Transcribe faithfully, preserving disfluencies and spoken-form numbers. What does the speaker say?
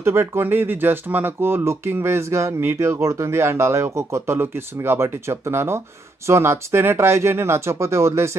గుర్తుపెట్టుకోండి, ఇది జస్ట్ మనకు లుకింగ్ వైజ్గా నీట్గా కొడుతుంది అండ్ అలాగే ఒక కొత్త లుక్ ఇస్తుంది కాబట్టి చెప్తున్నాను. సో నచ్చితేనే ట్రై చేయండి, నచ్చకపోతే వదిలేసి.